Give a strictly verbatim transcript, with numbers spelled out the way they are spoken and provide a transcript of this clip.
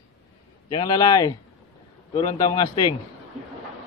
Jangan lalai. Turun tamu ngasting.